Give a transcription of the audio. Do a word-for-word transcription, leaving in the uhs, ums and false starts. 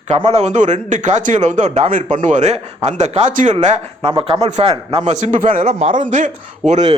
கமலை வந்து ஒரு ரெண்டு காட்சிகளை வந்து அவர் டாமினேட் பண்ணுவார். அந்த காட்சிகளில் நம்ம கமல் ஃபேன், நம்ம சிம்பு ஃபேன் இதெல்லாம் மறந்து ஒரு.